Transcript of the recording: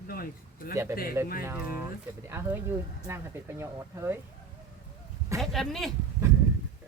หน่อย เสียบแบบนี้เลยพี่น้อง เสียบแบบนี้ อ้าว เฮ้ย อยู่นั่งให้เป็นประโยชน์เฮ้ย เฮ็ดแบบนี้